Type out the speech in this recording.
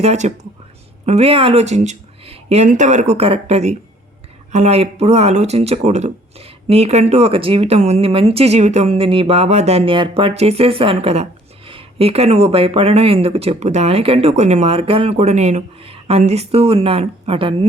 చెప్పు? నువ్వే ఆలోచించు, ఎంతవరకు కరెక్ట్ అది? అలా ఎప్పుడూ ఆలోచించకూడదు. నీకంటూ ఒక జీవితం ఉంది, మంచి జీవితం ఉంది. నీ బాబా దాన్ని ఏర్పాటు చేసేసాను కదా, ఇక నువ్వు భయపడడం ఎందుకు చెప్పు? దానికంటూ కొన్ని మార్గాలను కూడా నేను అందిస్తూ ఉన్నాను. వాటన్ని.